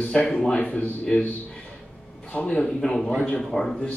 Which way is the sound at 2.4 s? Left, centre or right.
Left.